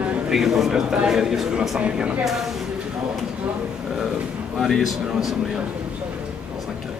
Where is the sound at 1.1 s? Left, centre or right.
Centre.